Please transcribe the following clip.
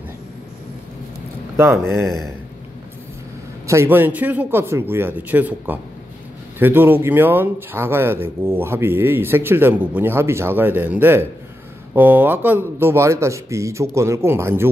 그 다음에 자, 이번엔 최소값을 구해야 돼. 최소값. 되도록이면 작아야 되고, 합이, 이 색칠된 부분이 합이 작아야 되는데, 아까도 말했다시피 이 조건을 꼭 만족.